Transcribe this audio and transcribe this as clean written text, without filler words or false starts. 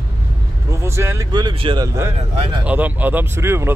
Profesyonellik böyle bir şey herhalde. Aynen. Adam sürüyor Murat.